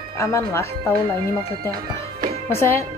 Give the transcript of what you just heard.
Aman lah, tau lah ini maksudnya apa. Maksudnya.